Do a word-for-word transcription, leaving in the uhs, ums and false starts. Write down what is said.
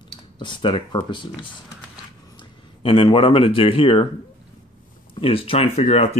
Aesthetic purposes. And then what I'm gonna do here is try and figure out the